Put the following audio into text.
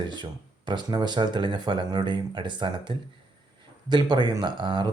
പ്രശ്നവശാൽ തെളിഞ്ഞ ഫലങ്ങളുടെയും അടിസ്ഥാനത്തിൽ ഇതിൽ പറയുന്ന 6.